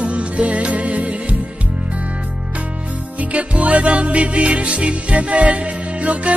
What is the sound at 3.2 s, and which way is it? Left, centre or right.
Music, right.